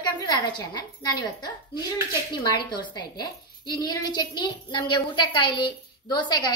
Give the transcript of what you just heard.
Welcome to Radha channel. ನಾನಿವತ್ತು ನೀರುಳ್ಳಿ ಚಟ್ನಿ ಮಾಡಿ ತೋರಿಸ್ತಾ ಇದ್ದೆ. ಈ ನೀರುಳ್ಳಿ ಚಟ್ನಿ ನಮಗೆ ಊಟಕ್ಕಾಗಲಿ ದೋಸೆಗಾಗಲಿ.